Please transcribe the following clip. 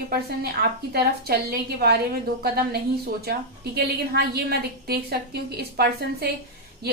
Person ने आपकी तरफ चलने के बारे में दो कदम नहीं सोचा, ठीक है। लेकिन हाँ, ये मैं देख सकती हूँ कि इस पर्सन से